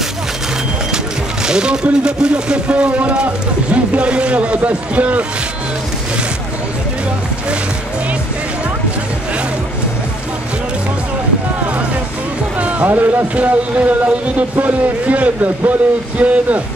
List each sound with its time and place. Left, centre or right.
1.4 s speech: centre
12.5 s music: right
12.8 s speech: right